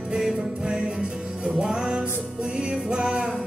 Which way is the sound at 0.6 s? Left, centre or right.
Right.